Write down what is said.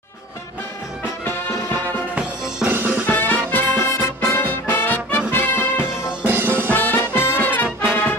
(no speech)